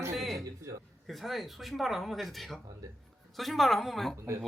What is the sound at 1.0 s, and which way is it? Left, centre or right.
Speech, centre.